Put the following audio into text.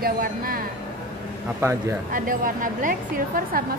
Tiga warna. Apa aja? Ada warna black, silver, sama